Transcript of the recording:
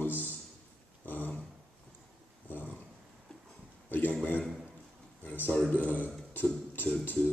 Was a young man, and I started to.